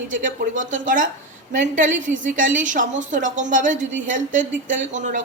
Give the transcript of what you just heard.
নিজেকে পরিবর্তন করা, মেন্টালি, ফিজিক্যালি সমস্ত রকমভাবে। যদি হেলথের দিক থেকে কোনো রকম।